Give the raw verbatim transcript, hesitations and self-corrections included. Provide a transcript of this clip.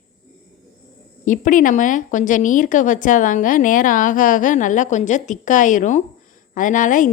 இப்படி நம்ம கொஞ்சம் நீர்க்க வச்சாதாங்க நேரம் ஆக ஆக நல்லா கொஞ்சம் திக்காயிரும். அதனால்.